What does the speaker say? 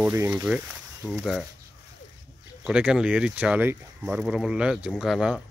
இன்று இந்த கொடைக்கானல் ஏரிச்சாலை மறுபுறமுள்ள ஜிம்கானா.